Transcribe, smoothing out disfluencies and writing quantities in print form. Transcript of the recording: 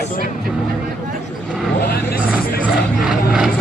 Well, that mixes things up.